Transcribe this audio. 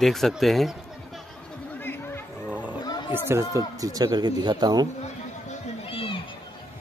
देख सकते हैं और इस तरह से तो तिरछा करके दिखाता हूँ।